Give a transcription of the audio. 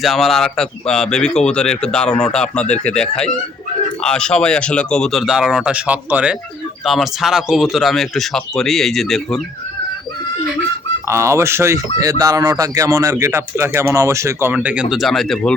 যে আমার আর একটা বেবি কবুতরের একটু দাঁড়ানোটা আপনাদেরকে দেখাই। আর সবাই আসলে কবুতর দাঁড়ানোটা শখ করে, তো আমার ছাড়া কবুতর আমি একটু শখ করি। এই যে দেখুন, অবশ্যই এ দাঁড়ানোটা কেমন আর গেট আপটা কেমন অবশ্যই কমেন্টে কিন্তু জানাইতে ভুল।